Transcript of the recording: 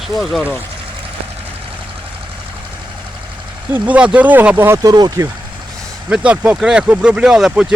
Пішла жара. Тут була дорога багато років. Ми так по краях обробляли, потім.